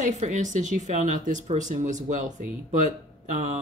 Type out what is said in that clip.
Say, for instance, you found out this person was wealthy, but